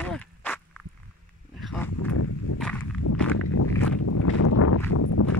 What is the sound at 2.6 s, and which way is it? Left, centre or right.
Walk, centre.